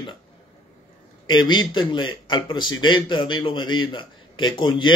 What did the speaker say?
Evítenle al presidente Danilo Medina que conlleve.